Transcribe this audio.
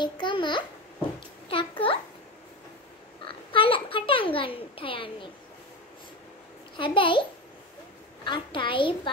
එකම ටක පටන් ගන්නට යන්නේ. හැබැයි 8යි.